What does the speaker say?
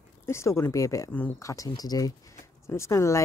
There's still going to be a bit more cutting to do. So I'm just going to lay